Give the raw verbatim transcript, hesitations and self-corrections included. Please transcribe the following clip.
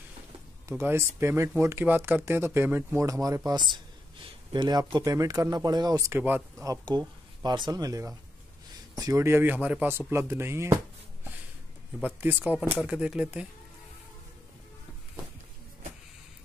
तो guys payment mode की बात करते हैं तो पेमेंट मोड हमारे पास पहले आपको पेमेंट करना पड़ेगा, उसके बाद आपको पार्सल मिलेगा। सी ओ डी अभी हमारे पास उपलब्ध नहीं है। बत्तीस का ओपन करके देख लेते हैं।